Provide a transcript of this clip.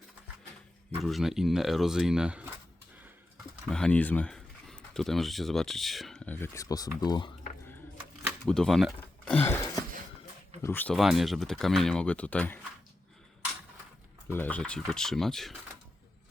i różne inne erozyjne mechanizmy. Tutaj możecie zobaczyć, w jaki sposób było budowane rusztowanie, żeby te kamienie mogły tutaj leżeć i wytrzymać.